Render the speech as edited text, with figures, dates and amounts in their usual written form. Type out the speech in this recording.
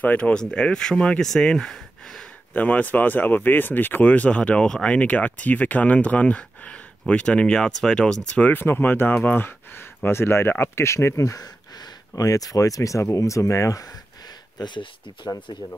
2011 schon mal gesehen. Damals war sie aber wesentlich größer, hatte auch einige aktive Kannen dran. Wo ich dann im Jahr 2012 nochmal da war, war sie leider abgeschnitten. Und jetzt freut es mich aber umso mehr, dass es die Pflanze hier noch